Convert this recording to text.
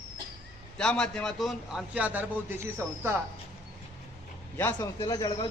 त्या माध्यमातून आमची आधार बहुउद्देशीय संस्था या संस्थेला जळगाव.